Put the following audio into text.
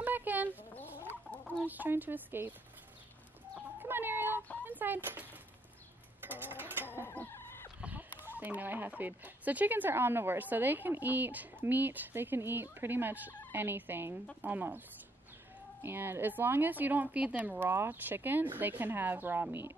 Come back in. I'm just trying to escape. Come on, Ariel, inside. They know I have food. So chickens are omnivores, so they can eat meat, they can eat pretty much anything, almost. And as long as you don't feed them raw chicken, they can have raw meat.